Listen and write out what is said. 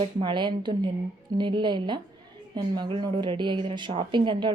But ಮಳೆ ಅಂತೂ ನಿಲ್ಲೇ ಇಲ್ಲ. ನನ್ನ ಮಗಳು ನೋಡು ರೆಡಿಯಾಗಿದ್ದಾರೆ. ಶಾಪಿಂಗ್ ಅಂದರೆ.